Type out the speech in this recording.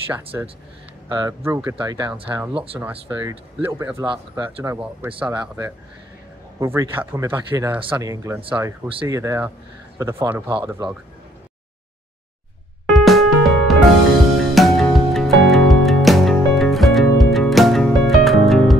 Shattered. Real good day downtown, lots of nice food, a little bit of luck, but do you know what? We're so out of it. We'll recap when we're back in sunny England, so we'll see you there for the final part of the vlog.